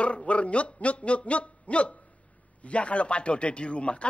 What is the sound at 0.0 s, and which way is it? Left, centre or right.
Speech, left.